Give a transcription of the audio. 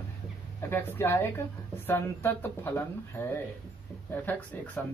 F x क्या है? एक संतत फलन है। एफ एक्स एक।